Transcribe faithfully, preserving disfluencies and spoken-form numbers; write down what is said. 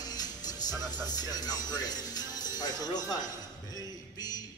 I messed up. There we go. We're good. All right, so real time. Baby.